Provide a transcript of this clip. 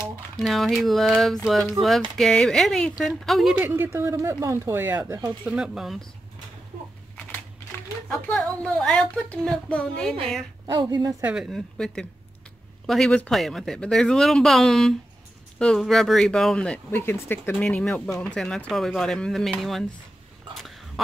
No, he loves, loves, loves Gabe and Ethan. Oh, you didn't get the little milk bone toy out that holds the milk bones. I'll put the milk bone in there. Oh, he must have it in with him. Well, he was playing with it, but there's a little bone, little rubbery bone that we can stick the mini milk bones in. That's why we bought him the mini ones.